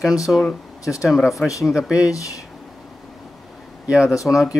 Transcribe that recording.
Console, just I'm refreshing the page. Yeah, the SonarQube